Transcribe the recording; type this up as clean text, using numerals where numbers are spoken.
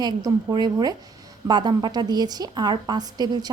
একদম ভরে ভরে বাদাম বাটা দিয়েছি আর 5 টেবিল।